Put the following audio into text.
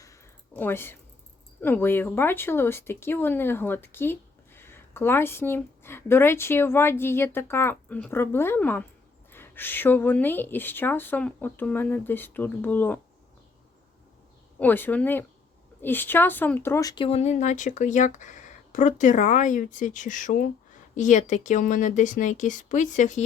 Ось. Ну, ви їх бачили, ось такі вони гладкі, класні. До речі, в Аді є така проблема, що вони із часом, от у мене десь тут було, ось вони із часом трошки вони наче як протираються чи що. Є таке у мене десь на якихось спицях.